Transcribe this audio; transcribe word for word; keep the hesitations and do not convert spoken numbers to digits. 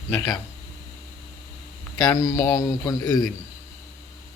นะครับ การมองคนอื่น